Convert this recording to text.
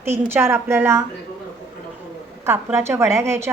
3-4 आपल्याला कापुराच्या वड्या घ्यायच्या.